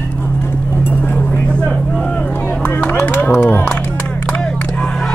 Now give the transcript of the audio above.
Oh.